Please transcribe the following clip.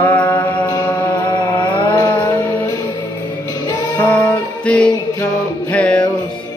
Think of Pales.